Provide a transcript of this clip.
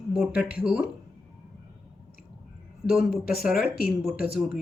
बोटं ठेवून, दोन बोटं सरळ, तीन बोटं जोडली.